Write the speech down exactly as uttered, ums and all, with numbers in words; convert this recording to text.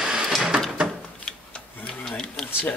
All right, that's it.